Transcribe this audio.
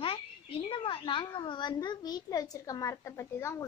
இந்த நாங்கள் வந்து வீட்டில் வச்சுருக்க மரத்தை பற்றி தான் உங்களுக்கு.